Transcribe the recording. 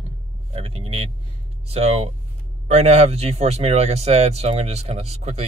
Everything you need. So right now I have the G-force meter, like I said, so I'm gonna just kind of quickly